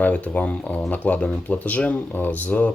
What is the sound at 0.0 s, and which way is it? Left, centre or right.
Speech, left.